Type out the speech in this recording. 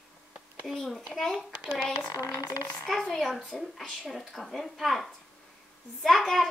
Linkę, która jest pomiędzy wskazującym a środkowym palcem.